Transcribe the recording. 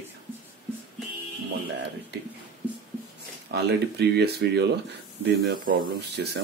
Molarity. Already previous వీడియోలో దీని మీద ప్రాబ్లమ్స్ చేసాము.